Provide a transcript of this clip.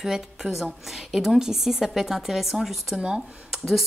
être pesant. Et donc ici, ça peut être intéressant justement de